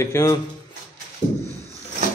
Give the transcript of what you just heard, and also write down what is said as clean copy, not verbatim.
Alaykum.